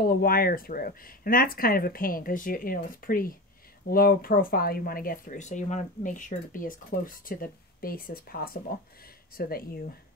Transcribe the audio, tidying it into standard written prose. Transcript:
Pull a wire through. And that's kind of a pain because you know it's pretty low profile you want to get through. So you want to make sure to be as close to the base as possible so that you